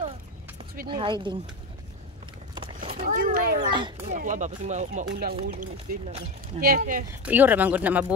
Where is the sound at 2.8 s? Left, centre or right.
Right.